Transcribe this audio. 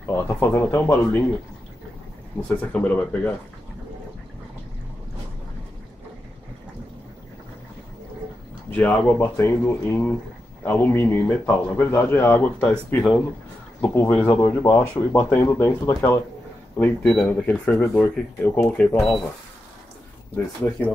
Ó, tá fazendo até um barulhinho. Não sei se a câmera vai pegar. De água batendo em alumínio, em metal. Na verdade é a água que está espirrando do pulverizador de baixo e batendo dentro daquela leiteira, né, daquele fervedor que eu coloquei para lavar. Desse daqui, na